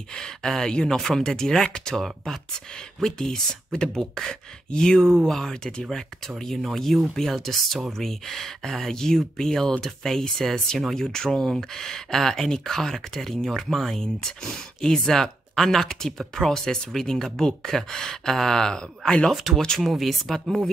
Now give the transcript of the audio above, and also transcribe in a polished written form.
You know, from the director. But with this, with the book, you are the director, you know, you build the story, you build the faces, you know, you draw any character in your mind. Is an active process reading a book. I love to watch movies, but movies